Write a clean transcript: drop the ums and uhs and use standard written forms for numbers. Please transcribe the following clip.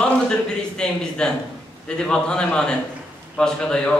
Var mıdır bir isteğin bizden? Dedi vatan emanet, başka da yok.